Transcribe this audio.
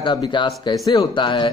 का विकास कैसे होता है।